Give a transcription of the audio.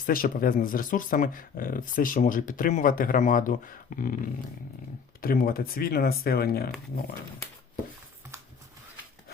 Все, що пов'язане з ресурсами, все, що може підтримувати громаду, підтримувати цивільне населення. Ну,